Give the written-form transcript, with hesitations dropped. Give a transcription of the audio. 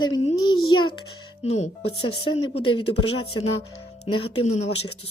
Ніяк, ну, оце все не буде відображатися негативно на ваших стосунках.